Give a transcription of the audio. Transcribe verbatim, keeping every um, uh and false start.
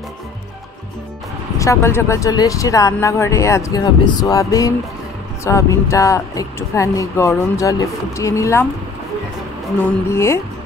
সকাল সকাল চলে এসেছি রান্নাঘরে। আজকে হবে সোয়াবিন। সোয়াবিনটা একটুখানি গরম জলে ফুটিয়ে নিলাম নুন দিয়ে।